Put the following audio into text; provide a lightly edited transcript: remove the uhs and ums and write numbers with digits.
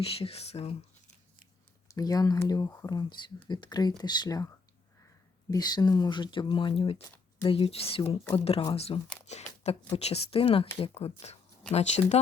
Вищих сил, янголів-охоронців, відкрийте шлях. Більше не можуть обманювати, дають всю одразу. Так по частинах, як от, наче да.